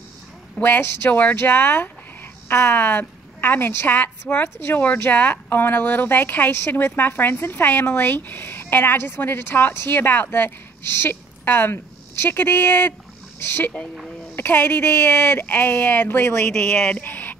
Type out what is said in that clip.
West Georgia. I'm in Chatsworth, Georgia, on a little vacation with my friends and family, and I just wanted to talk to you about the Chickadid, Katydid, and Lily did.